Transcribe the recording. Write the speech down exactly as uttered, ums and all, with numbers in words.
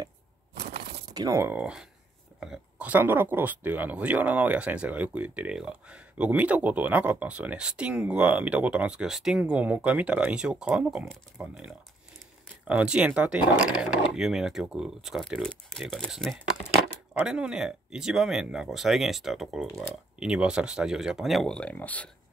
昨日、カサンドラ・クロスっていうあの、藤原直哉先生がよく言ってる映画。僕見たことはなかったんですよね。スティングは見たことあるんですけど、スティングをもう一回見たら印象変わるのかもわかんないな。あの、ジ・エンターテイナーでね、あの、有名な曲を使ってる映画ですね。あれのね、一場面なんかを再現したところが、ユニバーサル・スタジオ・ジャパンにはございます。